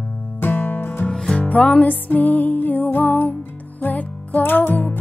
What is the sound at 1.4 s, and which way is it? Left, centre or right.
Music, left.